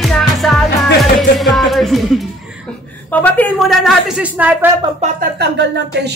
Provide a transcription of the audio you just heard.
Inaasahan na natin si Marcus. Pabatiin muna natin si Sniper, pampatanggal ng tension.